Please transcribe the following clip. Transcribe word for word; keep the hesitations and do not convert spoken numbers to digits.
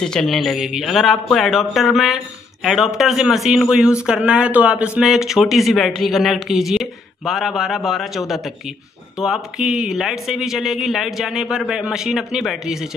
से चलने लगेगी। अगर आपको एडॉप्टर में एडॉप्टर से मशीन को यूज़ करना है तो आप इसमें एक छोटी सी बैटरी कनेक्ट कीजिए, बारह बारह बारह चौदह तक की, तो आपकी लाइट से भी चलेगी। लाइट जाने पर मशीन अपनी बैटरी से चलेगी।